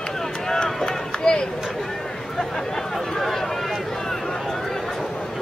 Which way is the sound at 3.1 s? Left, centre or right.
Centre.